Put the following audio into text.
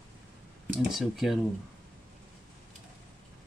Antes eu quero.